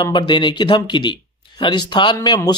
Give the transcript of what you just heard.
Number देने की धमकी दी। राजस्थान में।